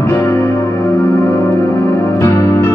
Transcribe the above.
(no speech)